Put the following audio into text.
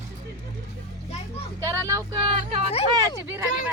करा लवकर, कवा खायची बिर्याणी.